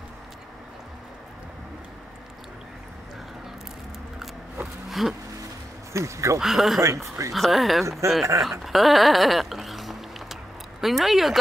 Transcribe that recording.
You got a brain freeze. We know you're.